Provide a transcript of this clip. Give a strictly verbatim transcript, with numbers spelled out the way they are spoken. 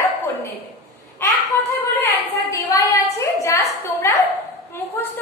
করে নেবে। এক কথায় বলো, অ্যান্সার দেওয়াই আছে, জাস্ট তোমরা মুখস্থ।